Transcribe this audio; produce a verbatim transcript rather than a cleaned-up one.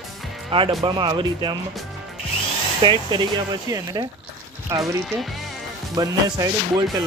આ ડબ્બામાં આવી રીતે આમ પેક કરી ગયા પછી એને આવી રીતે બંને સાઈડ બોલ્ટ.